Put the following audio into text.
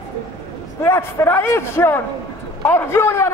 The extradition of Julian.